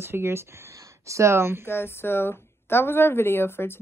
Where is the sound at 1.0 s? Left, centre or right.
Right.